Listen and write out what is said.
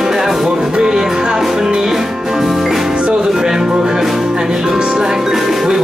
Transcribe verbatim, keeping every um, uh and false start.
That what really happening. So the plane broke up and it looks like we.